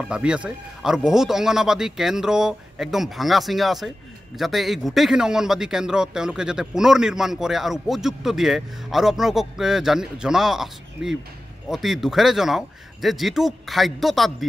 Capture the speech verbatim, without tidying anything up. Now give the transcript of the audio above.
দাবী আছে। আৰু বহুত অংগনবাদী কেন্দ্ৰ একদম ভাঙা চিঙা আছে, যাতে এই গোটেইখিনি অংগনবাদী কেন্দ্ৰ তেওঁলোকে যাতে পুনৰ নিৰ্মাণ কৰে আৰু উপযুক্ত দিয়ে। আৰু আপোনালোকক জানি জনাওঁ, অতি দুখেৰে জনাওঁ যে যিটো খাদ্য তাত দিয়ে।